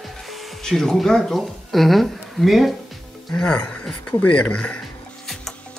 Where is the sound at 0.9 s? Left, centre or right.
Centre.